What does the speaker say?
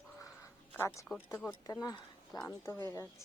কাজ করতে করতে না ক্লান্ত হয়ে যাচ্ছে।